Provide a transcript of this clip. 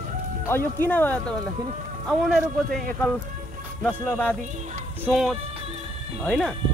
यो किन भयो त भन्दाखेरि अब उनीहरूको चाहिँ एकल नस्लवादी सोच होइन।